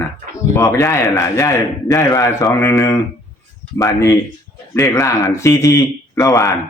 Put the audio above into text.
บอกยายน่ะ ยายว่า 211 บัดนี้เลขล่างอัน 44 ระหว่าง